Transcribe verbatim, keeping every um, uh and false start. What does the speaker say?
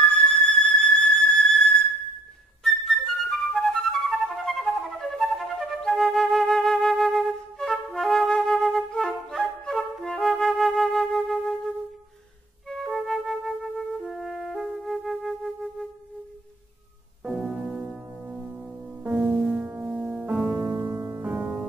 (no speech)